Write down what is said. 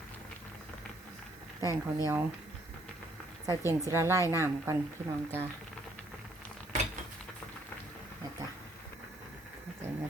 แป้งข้าวเหนียว สาวเจนสิละลายน้ำก่อนพี่น้องจ้า เนี่ยจ้ะ สาวเจน